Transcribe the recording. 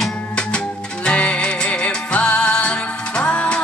Le farfalle.